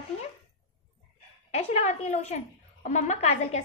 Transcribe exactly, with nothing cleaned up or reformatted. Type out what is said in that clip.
हैं, ऐसे लगाती हैं लोशन। और मम्मा काजल कैसे?